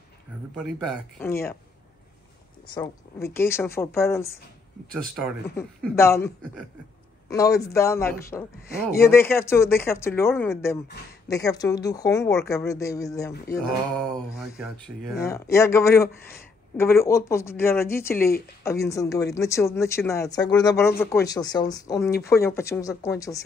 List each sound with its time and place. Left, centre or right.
0.6 s speech: centre
2.6 s speech: centre
8.7 s speech: left
9.1 s speech: centre